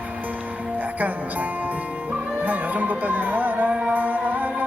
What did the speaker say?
약간 한 요 정도까지.